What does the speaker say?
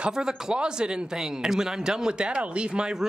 Cover the closet and things. And when I'm done with that, I'll leave my room.